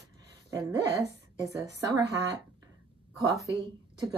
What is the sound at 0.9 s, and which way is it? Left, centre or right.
Speech, centre.